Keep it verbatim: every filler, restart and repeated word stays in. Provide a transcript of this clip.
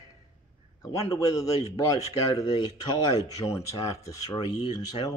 I wonder whether these blokes go to their tyre joints after three years and say, oh,